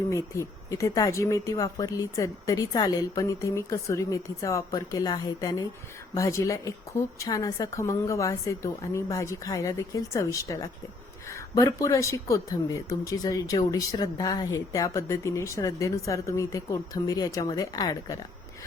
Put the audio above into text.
मेथी, इथे ताजी मेथी वापरली तरी चालेल, पण इथे मी कसुरी मेथीचा वापर केला आहे. त्याने भाजीला एक खूप छान असा खमंग वास येतो आणि भाजी खायला देखील चविष्ट लागते. भरपूर अशी कोथिंबीर, तुमची जेवढी श्रद्धा आहे त्या पद्धतीने श्रद्धेनुसार तुम्ही इथे कोथिंबीर याच्यामध्ये ॲड करा.